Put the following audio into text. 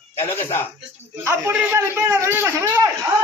லோகேஷா. அப்படி இருந்தால் இப்ப என்ன?